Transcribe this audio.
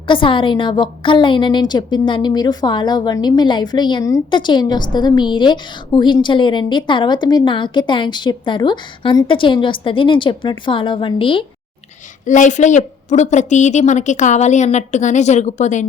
ఒక్కసారైనా ఒక్కళ్ళైనా నేను చెప్పిన దాన్ని మీరు ఫాలో అవ్వండి. మీ లైఫ్లో ఎంత చేంజ్ వస్తుందో మీరే ఊహించలేరండి. తర్వాత మీరు నాకే thanks చెప్తారు, అంత చేంజ్ వస్తుంది. నేను చెప్పినట్టు ఫాలో అవ్వండి. లైఫ్లో ఎప్పుడు ప్రతీది మనకి కావాలి అన్నట్టుగానే జరిగిపోదండి.